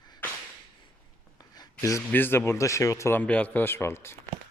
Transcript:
Biz de burada şey oturan bir arkadaş vardı.